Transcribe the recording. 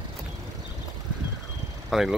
I think